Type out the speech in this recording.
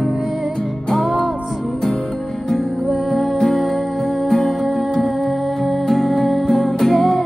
It all too well. Yeah.